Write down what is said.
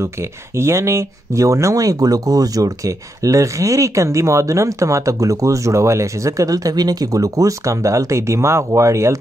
کې، یعنی یو نوی ګلوکوز جوړ کې. له غیر کندي موادو نه هم ته ماته ګلوکوز جوړولی شي، ځکه دلته وینه کې ګلوکوز کم ده، هلته یې دماغ غواړي.